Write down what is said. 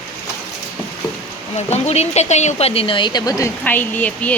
અમારે ગંગુડીને તે કંઈ ઉપાધિ ન હોય, એ તો બધું ખાઈ લઈએ, પીએ.